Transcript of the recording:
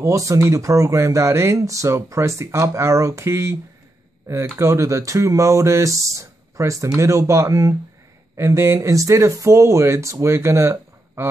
Also need to program that in, so press the up arrow key, go to the two motors, press the middle button, and then instead of forwards, we're gonna